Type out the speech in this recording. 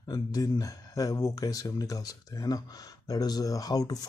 दिन है वो कैसे हम निकाल सकते हैं ना। That is how to.